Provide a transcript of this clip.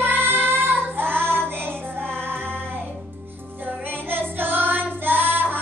Trials of this life, the rain, the storms, the